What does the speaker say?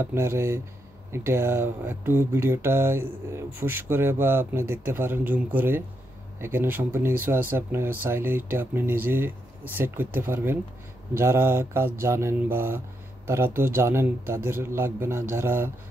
আপনার এটা একটু ভিডিওটা পুশ করে বা আপনি দেখতে পারেন জুম করে, এখানে সম্পূর্ণ কিছু আছে। আপনি চাইলে এটা আপনি নিজে সেট করতে পারবেন। যারা কাজ জানেন বা তারা তো জানেন, তাদের লাগবে না। যারা